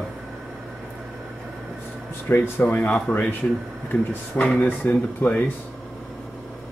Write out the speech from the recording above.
Straight sewing operation. You can just swing this into place.